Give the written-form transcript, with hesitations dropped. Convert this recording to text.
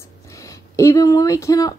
Even when we cannot